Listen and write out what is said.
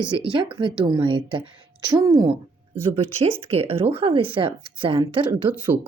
Як ви думаєте, чому зубочистки рухалися в центр до цукру?